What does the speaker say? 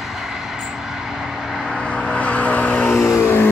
(no speech)